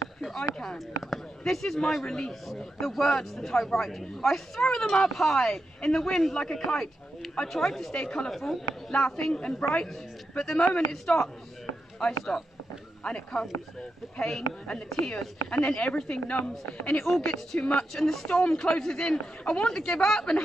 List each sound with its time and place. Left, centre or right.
0.2 s a man's voice: centre
2.4 s a man's voice: centre
7.9 s a man's voice: centre
8.3 s a man's voice: centre
8.9 s a man's voice: centre
17.0 s a man's voice: centre
17.6 s speech: left
17.9 s a man's voice: centre